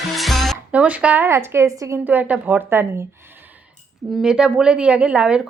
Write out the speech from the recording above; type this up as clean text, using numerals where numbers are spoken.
নমস্কার, আজকে এসেছি কিন্তু একটা ভর্তা নিয়ে। এটা বলে দিই আগে, লাউয়ের।